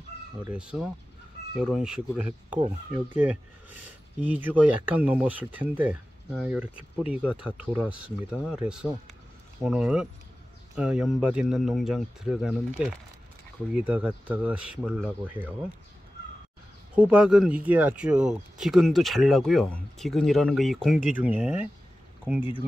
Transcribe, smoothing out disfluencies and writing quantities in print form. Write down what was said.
그래서 이런 식으로 했고, 여기에 2주가 약간 넘었을 텐데 이렇게 뿌리가 다 돌았습니다. 그래서 오늘 연밭 있는 농장 들어가는데 거기다 갖다가 심으려고 해요. 호박은 이게 아주 기근도 잘 나고요. 기근이라는 거 이 공기 중에.